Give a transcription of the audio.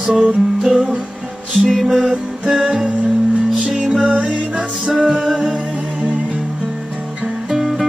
そっとしまってしまいなさい。